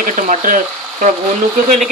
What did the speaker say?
कि टमाटर थोड़ा भून लूँ, क्योंकि।